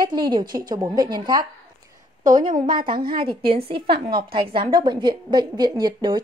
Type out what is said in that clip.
Cách ly điều trị cho 4 bệnh nhân khác. Tối ngày 3 tháng 2, thì tiến sĩ Phạm Ngọc Thạch, giám đốc bệnh viện Nhiệt đới.